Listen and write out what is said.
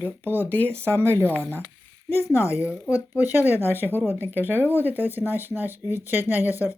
Плоди саме льона. Не знаю, от почали наші городники вже виводити оці наші вітчизняні сорти.